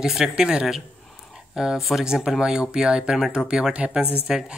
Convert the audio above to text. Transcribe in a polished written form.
Refractive error, for example myopia, hypermetropia, what happens is that